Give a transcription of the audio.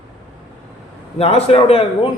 இந்த ஆசிரியாவுடைய லோன்.